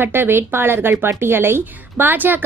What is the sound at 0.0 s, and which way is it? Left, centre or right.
A woman's voice, right.